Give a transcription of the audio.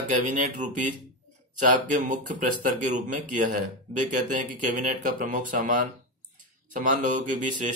Cabinet रूपी चाप के मुख्य प्रस्तर के रूप में किया है। वे कहते हैं कि कैबिनेट का प्रमुख सामान समान लोगों के बीच।